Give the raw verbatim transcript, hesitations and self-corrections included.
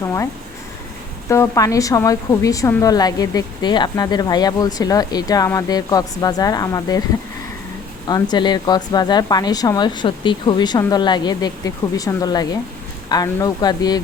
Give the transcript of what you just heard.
সময়। তো পানির সময় খুবই সুন্দর লাগে দেখতে। আপনাদের ভাইয়া বলছিল এটা আমাদের কক্সবাজার, আমাদের অঞ্চলের কক্সবাজার। পানির সময় সত্যি খুবই সুন্দর লাগে দেখতে, খুবই সুন্দর লাগে। আর নৌকা দিয়ে।